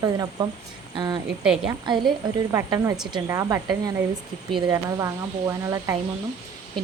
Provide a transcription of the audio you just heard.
ഇതിനൊപ്പം ഇട്ടേക്കാം. അതിൽ ഒരു ബട്ടൺ വെച്ചിട്ടുണ്ട്. ആ ബട്ടൺ ഞാനതിൽ സ്കിപ്പ് ചെയ്തു, കാരണം അത് വാങ്ങാൻ പോകാനുള്ള ടൈമൊന്നും.